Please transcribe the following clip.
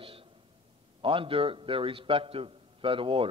Under their respective federal orders.